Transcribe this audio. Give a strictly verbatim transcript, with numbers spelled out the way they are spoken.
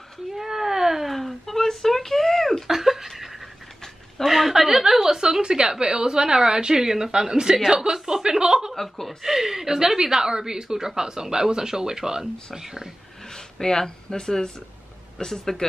Yeah. Oh, it's so cute. Oh my God. I didn't know what song to get, but it was when our uh, Julie and the Phantoms TikTok yes. was popping off. Of course. It was going to be that or a Beauty School Dropout song, but I wasn't sure which one. So true. But yeah, this is this is the good.